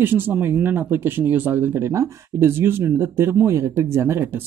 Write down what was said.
நம்ம என்னென்ன application use ஆகுதுன்னு கேட்டிங்கன்னா, it is used in the thermo electric generators.